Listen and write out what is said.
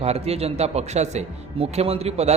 भारतीय जनता पक्षाचे मुख्यमंत्री पदाचे.